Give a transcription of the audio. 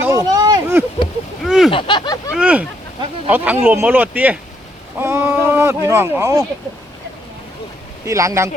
เอา เอาถังลมมาโลดติ อ๋อ พี่น้อง เอา ที่หลังดัง